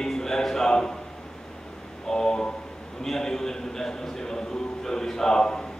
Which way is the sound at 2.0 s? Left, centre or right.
Centre.